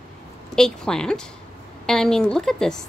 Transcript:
Eggplant. And I mean, look at this.